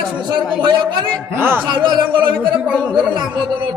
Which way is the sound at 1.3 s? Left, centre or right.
Right.